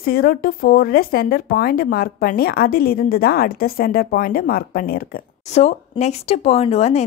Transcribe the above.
0 to 4 centre point mark பண்ணி அதிலிருந்து தான் அடுத்த centre point mark பண்ணியிருக்கு. So next point வந்து.